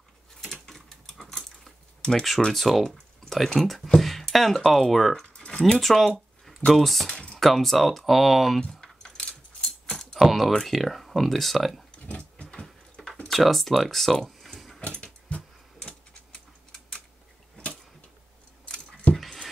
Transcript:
Make sure it's all tightened. And our neutral comes out on over here on this side, just like so.